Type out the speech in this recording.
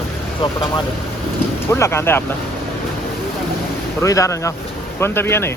चोपडा माल आहे. कुठला कांदा आहे आपला? रुई धारणगाव. कोणतं बियाणं आहे?